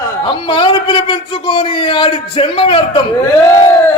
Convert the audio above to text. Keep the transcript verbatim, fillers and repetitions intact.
అమ్మాని పిలిపించుకొని ఆడి జన్మ వ్యర్థం.